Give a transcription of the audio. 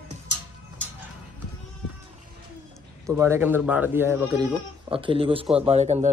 तो बाड़े के अंदर बाड़ दिया है बकरी को, अकेली को इसको बाड़े के अंदर।